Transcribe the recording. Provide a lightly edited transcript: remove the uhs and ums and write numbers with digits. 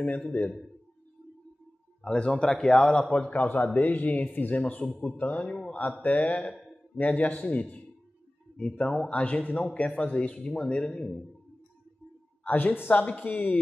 Movimento dele. A lesão traqueal ela pode causar desde enfisema subcutâneo até mediastinite. Então, a gente não quer fazer isso de maneira nenhuma. A gente sabe que